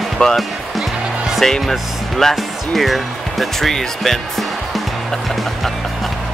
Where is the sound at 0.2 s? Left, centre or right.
Centre.